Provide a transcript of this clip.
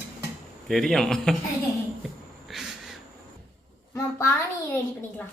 தெரியும். நம்ம பானி ரெடி பண்ணிக்கலாம்.